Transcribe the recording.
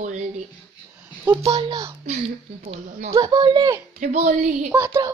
Polli. Un pollo! Un pollo, no. Due polli! Tre polli. Quattro.